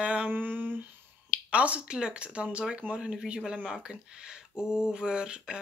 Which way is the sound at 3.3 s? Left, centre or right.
Right.